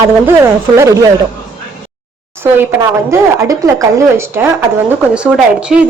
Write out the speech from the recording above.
அது வந்து ஃபுல்லாக ரெடி ஆகிடும். ஸோ இப்போ நான் வந்து அடுப்பில் கல் வச்சிட்டேன். அது வந்து கொஞ்சம் சூடாயிடுச்சு. இது.